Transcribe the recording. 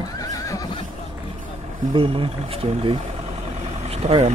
B, M, nu știu unde e. Și aia.